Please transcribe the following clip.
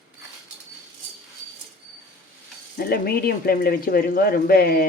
நல்லா மீடியம் ஃப்ளேமில் வச்சு வருங்க. ரொம்ப.